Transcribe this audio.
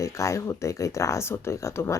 काय होतंय, काही त्रास होतोय का तुम्हाला?